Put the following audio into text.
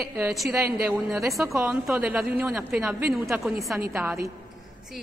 Ci rende un resoconto della riunione appena avvenuta con i sanitari. Sì.